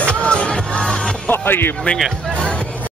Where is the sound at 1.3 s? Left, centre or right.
Left.